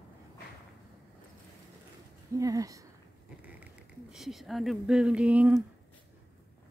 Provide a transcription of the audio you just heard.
Yes. This is other building.